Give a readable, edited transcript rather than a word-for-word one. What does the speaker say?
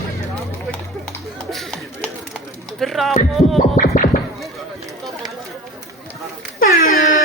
Brawo!